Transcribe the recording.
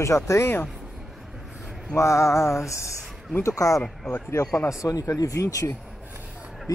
Eu já tenho, mas muito caro. Ela queria o Panasonic ali 20.